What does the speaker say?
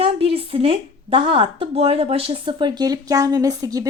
Birisini daha attım. Bu arada başa 0 gelip gelmemesi gibi.